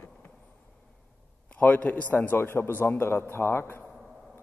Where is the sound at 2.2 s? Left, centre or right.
Left.